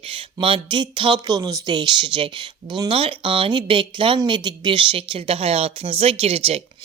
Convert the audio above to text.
Maddi tablonuz değişecek. Bunlar ani beklenmedik bir şekilde hayatınıza girecek.